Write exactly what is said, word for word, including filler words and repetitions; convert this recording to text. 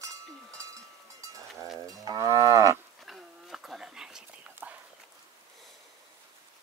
Koran hai.